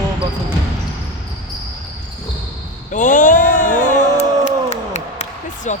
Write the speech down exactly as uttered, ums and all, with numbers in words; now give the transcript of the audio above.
박서진. 오! 패스 좋아.